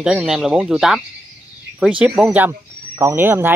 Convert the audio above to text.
Tính anh em là 4,8 triệu, phí ship 400. Còn nếu em thay.